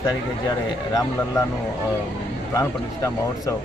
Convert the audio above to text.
તારીખે જ્યારે રામલલ્લાનું પ્રાણ પ્રતિષ્ઠા મહોત્સવ.